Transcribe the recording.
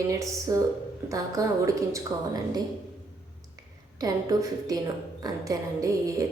Minutes దాకా ఉడికించుకోవాలండి. 10 to 15 అంతేనండి.